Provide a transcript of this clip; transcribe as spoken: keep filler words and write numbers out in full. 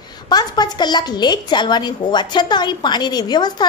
પાંચ પાંચ કલાક લેટ ચાલવાની હોવા છતાં અહીં પાણીની વ્યવસ્થા.